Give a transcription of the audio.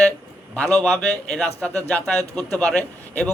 ভালোভাবে এই রাস্তাতে যাতায়াত করতে পারে এবং।